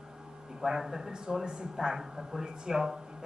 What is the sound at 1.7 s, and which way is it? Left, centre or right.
Speech, centre.